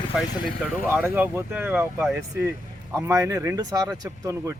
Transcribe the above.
పైసలు ఇస్తాడు. అడగకపోతే ఒక ఎస్సీ అమ్మాయిని 2 సార్లు చెప్తాను కొట్టి.